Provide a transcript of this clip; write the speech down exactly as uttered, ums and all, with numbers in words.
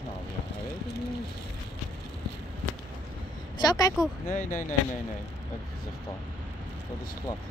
Nou ja, hij weet het niet eens. Zal ik kijken hoe... Nee, nee, nee, nee, nee. Heb ik gezegd al. Dat is glad.